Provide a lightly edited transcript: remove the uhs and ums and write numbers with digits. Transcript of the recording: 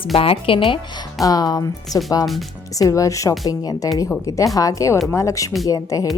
ಬ್ಯಾಕೇನೆ ಸ್ವಲ್ಪ silver shopping ಅಂತ ಹೇಳಿ ಹೋಗಿದ್ದೆ. ಹಾಗೆ ವರಮಹಾಲಕ್ಷ್ಮಿಗೆ ಅಂತ ಹೇಳಿ.